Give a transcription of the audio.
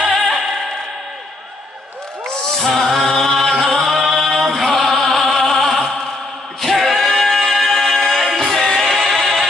사랑하겠네.